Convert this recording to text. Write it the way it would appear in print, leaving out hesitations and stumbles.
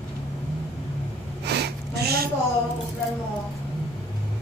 Ano lang to, mapuslan mo.